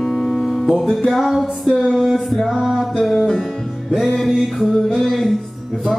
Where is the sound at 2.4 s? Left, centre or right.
Centre.